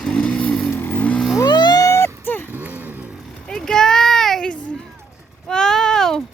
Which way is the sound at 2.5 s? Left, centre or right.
Right.